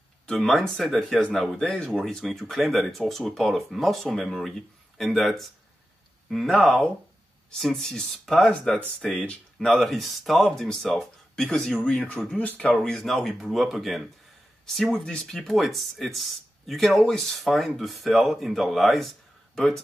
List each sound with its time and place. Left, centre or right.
0.4 s speech: centre
8.6 s speech: left
9.8 s speech: centre
12.4 s speech: left
12.8 s speech: centre
13.4 s speech: centre